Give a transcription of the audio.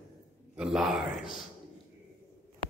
The lies.